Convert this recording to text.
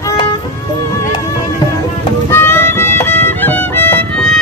(no speech)